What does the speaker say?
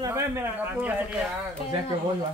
Una vez, mira, a mí O sea que vos.